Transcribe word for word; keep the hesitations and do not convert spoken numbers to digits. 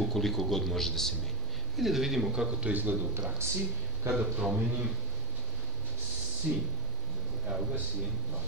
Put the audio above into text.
Koliko god može da se menja. Hajde da vidimo kako to izgleda u praksi kada promenim sin. Dakle, evo ga sin.